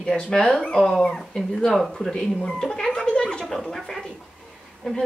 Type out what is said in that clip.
Deres mad, og endvidere putter det ind i munden. Du må gerne gå videre, Lyseblå, du er færdig. Hvem havde